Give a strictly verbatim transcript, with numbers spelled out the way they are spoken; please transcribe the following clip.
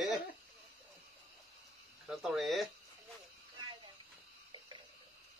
ꯈꯔ ꯇꯧꯔꯛꯑꯦ.